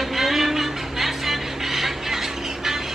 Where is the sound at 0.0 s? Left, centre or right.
Centre.